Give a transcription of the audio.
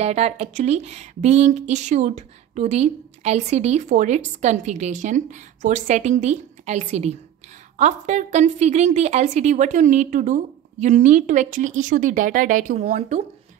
That are actually being issued to the LCD for its configuration, for setting the LCD. After configuring the LCD, what you need to do, you need to actually issue the data that you want to